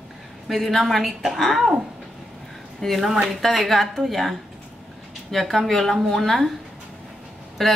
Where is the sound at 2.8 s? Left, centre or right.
Centre.